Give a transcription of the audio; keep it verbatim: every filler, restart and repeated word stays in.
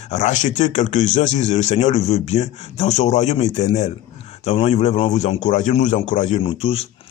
Racheter quelques-uns, si le Seigneur le veut bien, dans son royaume éternel. Donc, je voulais vraiment vous encourager, nous encourager nous tous.